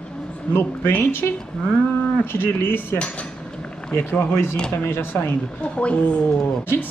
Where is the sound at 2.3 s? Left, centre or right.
Left.